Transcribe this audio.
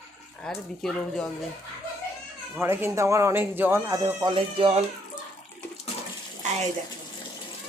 আর বিকেলেও জল দিই। ঘরে কিন্তু আমার অনেক জল, আর কলের জল। এই দেখো।